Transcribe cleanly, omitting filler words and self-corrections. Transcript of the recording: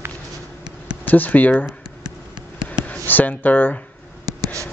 It's a sphere, center.